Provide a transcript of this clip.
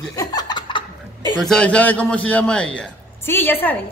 Pues, ¿sabe cómo se llama ella? Sí, ya sabe.